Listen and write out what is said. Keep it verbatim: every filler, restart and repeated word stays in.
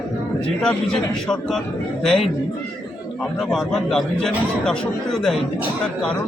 যেটা বিজেপি সরকার দেয়নি, আমরা বারবার দাবি জানিয়েছি, তা সত্ত্বেও দেয়নি। তার কারণ।